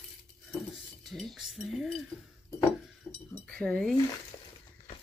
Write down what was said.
Sticks there. Okay.